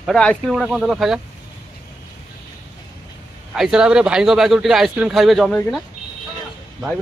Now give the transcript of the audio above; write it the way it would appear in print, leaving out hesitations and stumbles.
ଏଟା ଆଇସ୍କ୍ରିମ୍ ଗୁଡ଼ା କ'ଣ ଦେଲ ଖାଇବା? ଖାଇସାରିଲା ପରେ ଭାଇଙ୍କ ବ୍ୟାଗରୁ ଟିକେ ଆଇସ୍କ୍ରିମ୍ ଖାଇବେ ଜମେଇକିନା ଭାଇ।